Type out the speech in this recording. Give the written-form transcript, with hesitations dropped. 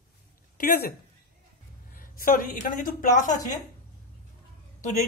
ঠিক আছে? সরি, এখানে যেহেতু প্লাস আছে, তো।